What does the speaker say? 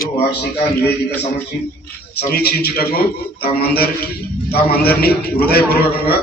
వార్షిక నివేదిక సమీక్షించుటకు తామందరినీ హృదయపూర్వకంగా.